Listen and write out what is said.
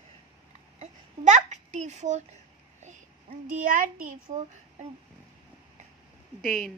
Duck, D for deer, D for Den.